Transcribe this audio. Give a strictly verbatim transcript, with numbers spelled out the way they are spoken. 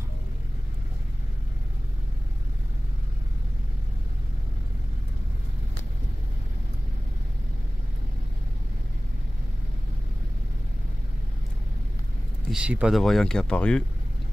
Ici, pas de voyant qui est apparu.